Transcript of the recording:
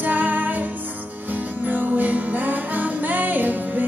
Knowing that I may have been.